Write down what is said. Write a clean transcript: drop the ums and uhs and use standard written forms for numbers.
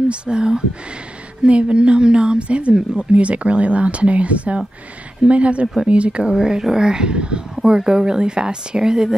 Though, and they have a NumNoms. They have the music really loud today, so I might have to put music over it or go really fast here. They have the